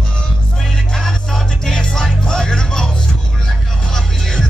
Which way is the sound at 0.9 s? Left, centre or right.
Centre.